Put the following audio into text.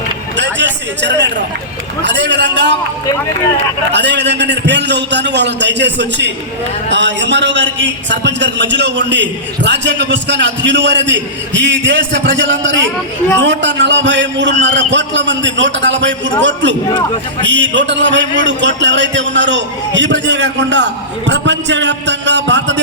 దయచేసి చరణేంద్రరావు. అదేవిధంగా నేను పేర్లు చదువుతాను, వాళ్ళు దయచేసి వచ్చి ఎంఆర్ఓ గారికి సర్పంచ్ గారికి మధ్యలో ఉండి రాజ్యాంగ పుస్తకాన్ని అతి విలువైనది. ఈ దేశ ప్రజలందరి 143.5 కోట్ల మంది, 143 కోట్లు, ఈ 143 కోట్లు ఎవరైతే ఉన్నారో ఈ ప్రజలే కాకుండా ప్రపంచవ్యాప్తంగా భారతదేశ.